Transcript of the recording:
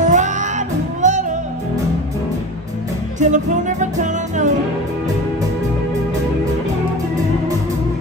Write a letter, telephone every time I know.